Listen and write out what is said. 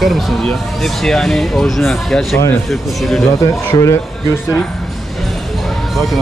Bakar mısınız ya? Hepsi yani orijinal. Gerçekten Aynen. Türk usulü. Zaten şöyle göstereyim. Bakın.